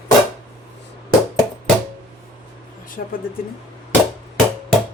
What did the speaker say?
अशा पद्धतीने.